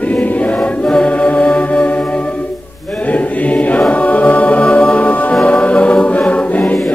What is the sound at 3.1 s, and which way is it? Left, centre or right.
Choir, left.